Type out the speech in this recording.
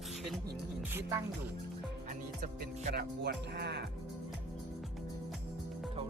เป็นหินที่ตั้งอยู่ อันนี้จะเป็นกระบวนท่า เขา